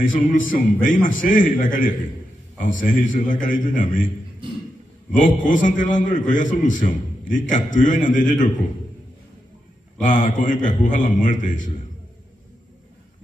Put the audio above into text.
Naisolucionvéima che, he'i la karia'y. Ha osẽ he'i chupe la karai tujami. Dos kósante la ndorekóiva solución, ndaikatúiva ñande jajoko. La ko'ẽ pyahu ha la muerte, he'i chupe.